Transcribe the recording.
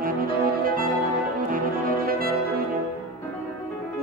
(no speech)